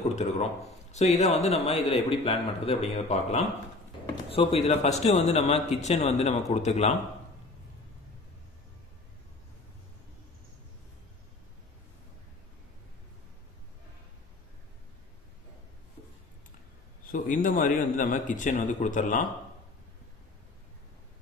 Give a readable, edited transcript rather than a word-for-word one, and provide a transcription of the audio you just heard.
கொடுத்துருக்குறோம். ஸோ இதை வந்து நம்ம இதில் எப்படி பிளான் பண்ணுறது அப்படிங்கிறத பார்க்கலாம். ஸோ இப்போ இதில் ஃபஸ்ட்டு வந்து நம்ம கிச்சன் வந்து நம்ம கொடுத்துக்கலாம். ஸோ இந்த மாதிரி வந்து நம்ம கிச்சன் வந்து கொடுத்துடலாம்.